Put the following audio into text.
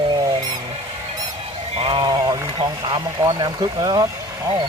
ง อ้าวคิงคองตามมังกรแหนมคึกเลยครับเอา